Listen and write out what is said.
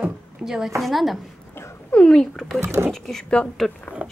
Делать не надо. Мои крокосюлечки спят тут.